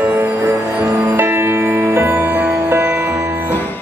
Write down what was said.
(no speech)